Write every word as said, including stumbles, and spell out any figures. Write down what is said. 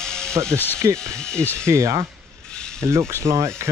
But the skip is here. It looks like